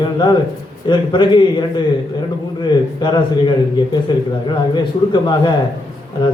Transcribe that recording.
ஏனென்றால் இதற்கு பிறகு இரண்டு மூன்று பேராசிரியர்கள் இங்கே பேச இருக்கிறார்கள். ஆகவே சுருக்கமாக நான்.